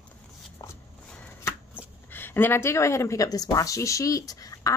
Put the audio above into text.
And then I did go ahead and pick up this washi sheet.